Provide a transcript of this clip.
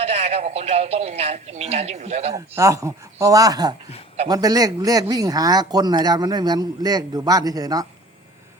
ดาครับคนเราต้องมีงานมีงานยุ่งอยู่แล้วครับผม ครับเพราะว่า มันเป็นเลขวิ่งหาคนนะอาจารย์มันไม่เหมือนเลขอยู่บ้านเฉยๆเนาะ